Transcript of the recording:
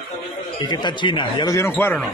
¿Y qué tal China? ¿Ya los vieron jugar o no?